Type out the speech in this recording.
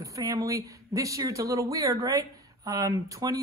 The family. This year it's a little weird, right? 20